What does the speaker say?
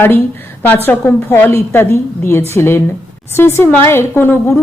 শাড়ি, 5 রকম ফল ইত্যাদি দিয়েছিলেন। শ্রী শ্রী মায়ের কোনো গুরু